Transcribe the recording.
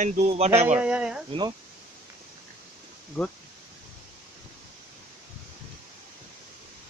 Do whatever. Yeah. You know? Good.